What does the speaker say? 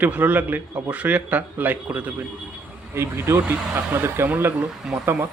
ভালো লাগলে অবশ্যই একটা লাইক করে দেবেন। এই ভিডিওটি আপনাদের কেমন লাগলো মতামত।